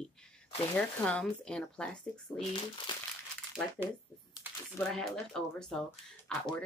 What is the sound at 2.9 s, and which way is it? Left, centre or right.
Speech, centre.